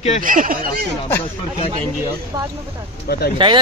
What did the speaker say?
आपके नाम का, इस पर क्या कहेंगे आप? बाद में बताती हूँ। बताइए।